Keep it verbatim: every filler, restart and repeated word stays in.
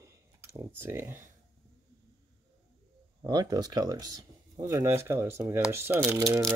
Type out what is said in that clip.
Let's see. I like those colors. Those are nice colors. Then we got our sun and moon.